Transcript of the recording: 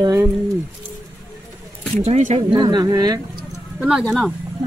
Cái nào chả nào.